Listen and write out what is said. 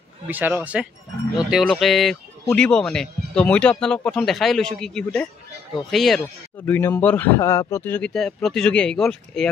বিচাৰক আছে, তো তেওঁলোকে সুধিব মানে। তো মইতো আপোনালোক প্ৰথম দেখাই লৈছোঁ কি কি সোধে। তো সেয়ে আৰু। তো 2 নম্বৰ প্ৰতিযোগী আহি গ'ল এয়া।